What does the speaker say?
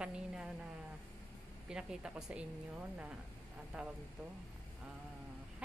Kanina na pinakita ko sa inyo na tawag nito,